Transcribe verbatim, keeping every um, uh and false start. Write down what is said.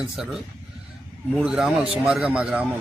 Sir, మూడు గ్రామాలు సుమారుగా మా గ్రామంలో.